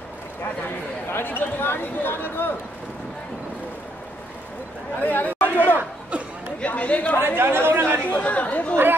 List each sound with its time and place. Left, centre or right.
1.0 s speech: left
5.0 s chatter: left
6.6 s speech: left
7.2 s speech: right
8.1 s speech: left